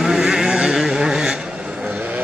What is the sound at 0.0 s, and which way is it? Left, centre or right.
Vehicle, centre.